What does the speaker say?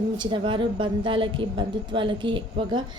జన్మించిన వారు బంధాలకి, బంధుత్వాలకి ఎక్కువగా.